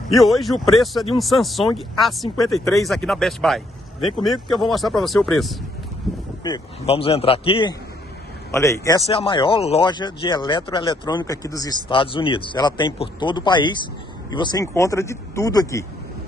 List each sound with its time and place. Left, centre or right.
0.1 s speech: centre
6.4 s speech: centre